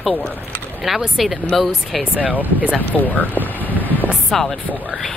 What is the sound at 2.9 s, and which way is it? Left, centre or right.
Speech, left.